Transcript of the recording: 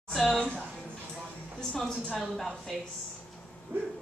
So, this poem's entitled About Face.